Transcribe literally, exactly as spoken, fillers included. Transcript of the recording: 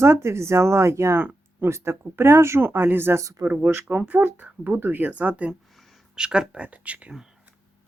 Взяла я ось таку пряжу Alize Superwash Comfort, буду в'язати шкарпеточки.